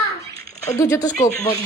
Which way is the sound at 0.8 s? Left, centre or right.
Centre.